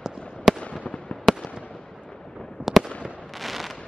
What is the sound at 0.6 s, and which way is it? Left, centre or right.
Fireworks, left.